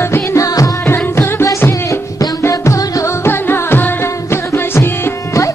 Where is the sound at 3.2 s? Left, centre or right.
Left.